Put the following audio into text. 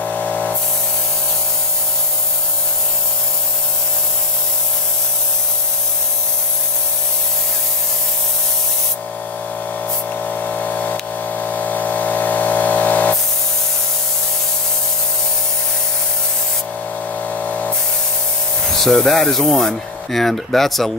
So that is on, and that's a